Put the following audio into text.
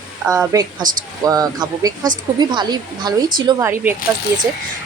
Breakfast খাবো। Breakfast খুবই ভালোই ছিল, ভারী ব্রেকফাস্ট দিয়েছে।